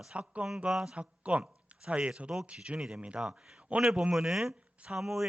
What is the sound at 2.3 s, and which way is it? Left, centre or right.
Speech, centre.